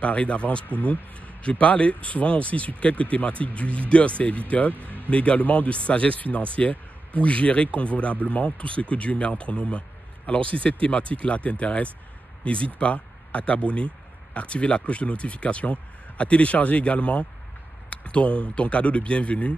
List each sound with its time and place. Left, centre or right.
0.0 s speech: left
4.7 s music: right
5.1 s speech: left